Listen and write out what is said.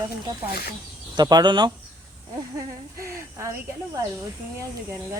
এখন তা পারবো। তা পারো নাও। আমি কেন পারবো, তুমি আছো কেন?